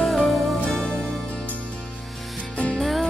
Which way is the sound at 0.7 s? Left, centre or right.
Centre.